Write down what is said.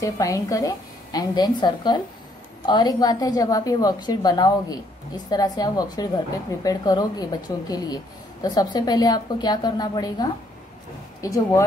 Find करें and then circle. और एक बात है, जब आप ये वर्कशीट बनाओगे, इस तरह से आप वर्कशीट घर पे प्रिपेयर करोगे बच्चों के लिए, तो सबसे पहले आपको क्या करना पड़ेगा, ये जो वर्ड।